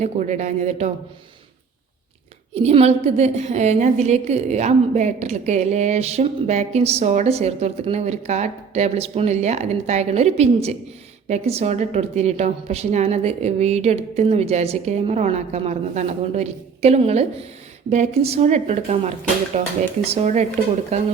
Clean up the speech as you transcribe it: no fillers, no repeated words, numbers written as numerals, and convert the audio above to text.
കൂടെ ഇടാഞ്ഞത് കേട്ടോ. ഇനി നമ്മൾക്കിത് ഞാൻ ഇതിലേക്ക് ആ ബാറ്ററിലേക്ക് ലേശം ബേക്കിംഗ് സോഡ ചേർത്ത് കൊടുത്തിരിക്കണ. ഒരു 1/4 ടേബിൾ സ്പൂൺ ഇല്ല, അതിന് താഴെ ഒരു pinch baking soda ഇട്ട് കൊടുത്തിന് കേട്ടോ. പക്ഷെ ഞാനത് വീഡിയോ എടുത്തെന്ന് വിചാരിച്ച് ക്യാമറ ഓണാക്കാൻ മറന്നതാണ്. അതുകൊണ്ട് ഒരിക്കലും നിങ്ങൾ ബേക്കിംഗ് സോഡ ഇട്ട് കൊടുക്കാൻ മറക്കരുത് കേട്ടോ. ബേക്കിംഗ് സോഡ ഇട്ട് കൊടുക്കാൻ.